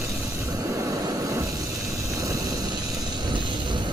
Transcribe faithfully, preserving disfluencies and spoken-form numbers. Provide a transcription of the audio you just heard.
(no speech)